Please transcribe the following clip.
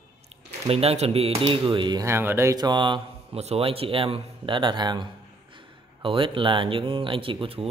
Mình đang chuẩn bị đi gửi hàng ở đây cho một số anh chị em đã đặt hàng. Hầu hết là những anh chị cô chú.